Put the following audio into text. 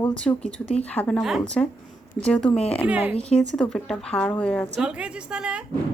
বলছি ও কিছুতেই খাবে না বলছে, যেহেতু ম্যাগি খেয়েছে তো পেটটা ভার হয়ে আছে। জল খেয়েছিস তাহলে?